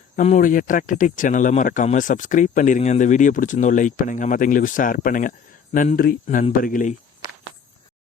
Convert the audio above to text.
நம்மளுடைய டிராக்டர்டெக் சேனலை மறக்காமல் சப்ஸ்கிரைப் பண்ணிடுங்க. இந்த வீடியோ பிடிச்சிருந்தோ லைக் பண்ணுங்கள், மற்றவங்களுக்கு ஷேர் பண்ணுங்கள். நன்றி நண்பர்களே.